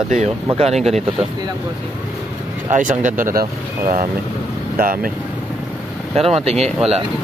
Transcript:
Ate, oh. Magkano yung ganito to? 60 lang, bossing. Ah, isang ganito na daw. Marami. Dami. Pero matingi, wala.